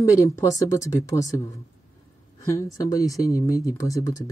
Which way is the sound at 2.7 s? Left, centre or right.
Centre.